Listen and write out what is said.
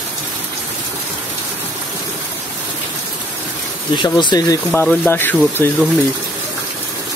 Deixa vocês aí com o barulho da chuva pra vocês dormir.